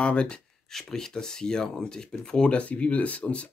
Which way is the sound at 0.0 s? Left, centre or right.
Left.